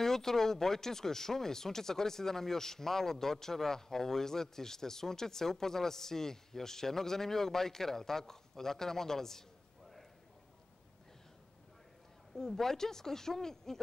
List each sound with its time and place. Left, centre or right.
0.0 s speech: centre
12.4 s speech: centre